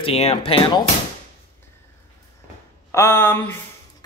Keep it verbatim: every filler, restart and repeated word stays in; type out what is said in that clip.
Amp panel. Um,